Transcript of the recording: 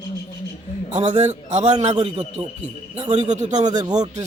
আমাদের আবার নাগরিকত্ব কি? নাগরিকত্ব তো আমাদের ভোট।